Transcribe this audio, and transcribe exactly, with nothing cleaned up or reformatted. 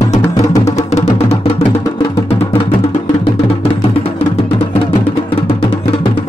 (no speech)